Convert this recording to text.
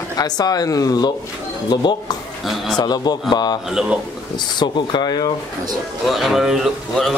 I saw in Loboc. Sa Loboc ba? Loboc. Soko kayo. Wa naman.